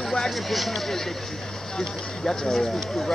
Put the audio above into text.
Wagner picking up that's was.